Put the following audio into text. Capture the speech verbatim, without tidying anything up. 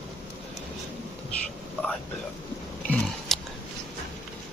Тож, ай, бля.